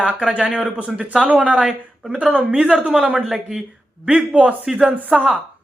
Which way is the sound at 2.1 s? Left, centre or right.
Right.